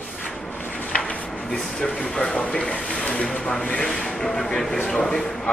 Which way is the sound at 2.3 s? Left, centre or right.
Left.